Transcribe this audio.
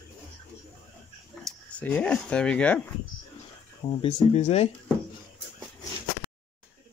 So yeah, there we go. All busy, busy.